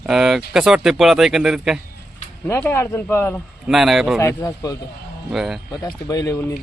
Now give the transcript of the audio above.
कसं वाटतंय पळ आता एकंदरीत काय? नाही काय अडचण पळायला. नाही ना काय प्रॉब्लेम? सायतच पळतो. बरं. होत असते बैल.